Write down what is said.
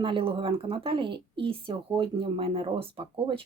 Каналі Луговенко Наталії, і сьогодні в мене розпаковочка.